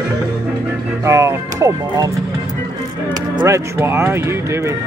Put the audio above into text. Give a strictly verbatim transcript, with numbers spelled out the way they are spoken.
Oh, come on. Reg, what are you doing?